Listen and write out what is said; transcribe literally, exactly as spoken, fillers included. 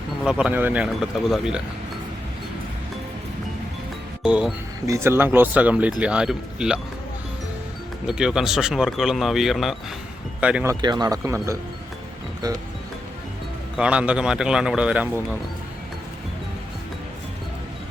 നമ്മളാ പറഞ്ഞത് തന്നെയാണ് ഇവിടുത്തെ അബുദാബിയിലെ. ഓ, ബീച്ചെല്ലാം ക്ലോസ്ഡാണ് കംപ്ലീറ്റ്ലി, ആരും ഇല്ല. എന്തൊക്കെയോ കൺസ്ട്രക്ഷൻ വർക്കുകളും നവീകരണ കാര്യങ്ങളൊക്കെയാണ് നടക്കുന്നുണ്ട്. നമുക്ക് കാണാം എന്തൊക്കെ മാറ്റങ്ങളാണ് ഇവിടെ വരാൻ പോകുന്നതെന്ന്.